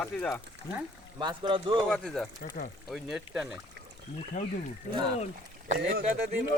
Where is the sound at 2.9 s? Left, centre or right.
Centre.